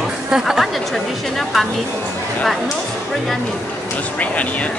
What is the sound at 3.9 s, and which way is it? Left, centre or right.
Speech, left.